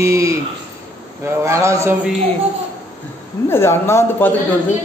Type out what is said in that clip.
வேணாம் சம்பி. என்னது அண்ணாந்து பார்த்துக்கிட்டு வருது.